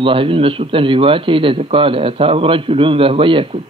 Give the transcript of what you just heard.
Bin Mesud'dan rivayet eyledi. Kâle etâhu raculun ve huve yekul.